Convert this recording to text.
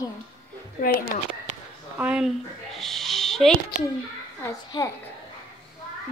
Right now. I'm shaking as heck.